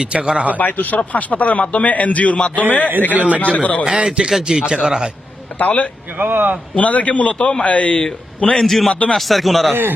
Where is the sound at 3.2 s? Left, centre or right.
Right.